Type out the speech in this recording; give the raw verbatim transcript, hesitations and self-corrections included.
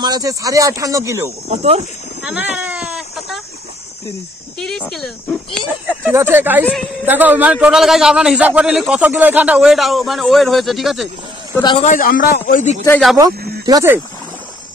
আমার আছে সাড়ে আটান্ন কিলো। কত? আমার কত? তিরিশ কিলো। ঠিক আছে গাইস, দেখো মানে টোটাল গাইস আপনারা হিসাব করে নিলে কত কিলো এখানটা ওয়েট মানে ওয়েট হয়েছে, ঠিক আছে। তো দেখো গাইস আমরা ওই দিকটাই যাবো, ঠিক আছে।